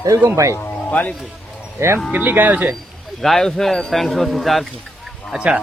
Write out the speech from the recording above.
કયું ગામ ભાઈ? પાલીપુર. એમ, કેટલી ગાયો છે? ગાયો છે 300 થી 400. અચ્છા.